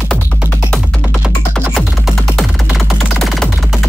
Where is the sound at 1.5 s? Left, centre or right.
Centre.